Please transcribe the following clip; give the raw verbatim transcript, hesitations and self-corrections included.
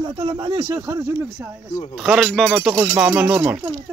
طلع معليش تخرج النفس. تخرج ما ما تخرج مع عمل normal.